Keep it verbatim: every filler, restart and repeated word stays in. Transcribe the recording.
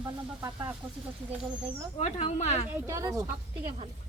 লম্বা লম্বা পাতা কচি কচি যেগুলো যেগুলো ও ঠাকুমা, এইটা সব থেকে ভালো।